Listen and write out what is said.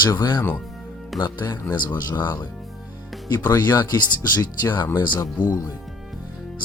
Живемо, на те не зважали, і про якість життя ми забули.